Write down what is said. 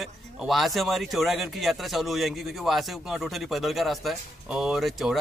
वहाँ से हमारी चौरागढ़ की यात्रा चालू हो जाएंगी, क्योंकि वहाँ से टोटली पैदल का रास्ता है और चौरा।